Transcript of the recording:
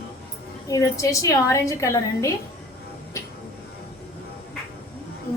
ఇది వచ్చేసి orange colour అండి.